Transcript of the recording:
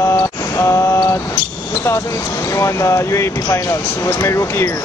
2000, we won the UAAP Finals. It was my rookie year.